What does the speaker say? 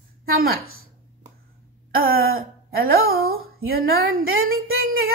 How much? Hello? You learned anything?